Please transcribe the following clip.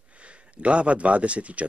Glava 24.